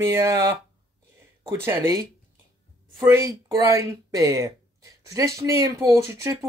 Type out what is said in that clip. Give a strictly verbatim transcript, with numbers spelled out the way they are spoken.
Quitelli, three grain beer. Traditionally imported triple.